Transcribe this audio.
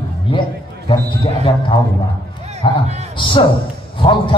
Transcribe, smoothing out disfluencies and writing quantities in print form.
Ya, dan juga ada Kaula.